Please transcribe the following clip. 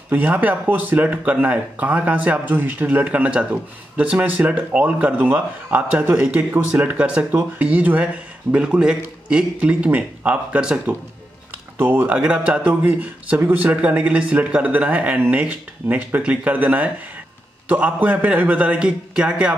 तो यहाँ पे आपको सिलेक्ट करना है कहाँ कहाँ से आप जो हिस्ट्री डिलीट करना चाहते हो। जैसे मैं सिलेक्ट ऑल कर दूंगा, आप चाहे तो एक एक को सिलेक्ट कर सकते हो। ये जो है बिल्कुल एक क्लिक में आप कर सकते हो। तो अगर आप चाहते हो कि सभी को सिलेक्ट करने के लिए सिलेक्ट कर देना है and next पे क्लिक कर देना है। तो आपको यहाँ पे अभी बता रहा है कि क्या क्या।